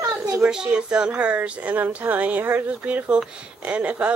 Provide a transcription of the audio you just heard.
Where she has done hers, and I'm telling you, hers was beautiful. And if I